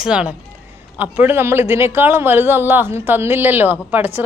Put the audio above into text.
അപ്പോഴും നമ്മൾ ഇതിനേക്കാളും വലുത് അള്ളാഹ് നീ തന്നില്ലല്ലോ. അപ്പോൾ പടച്ച.